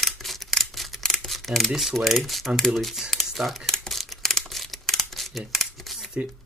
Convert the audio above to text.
And this way until it's stuck. It's still.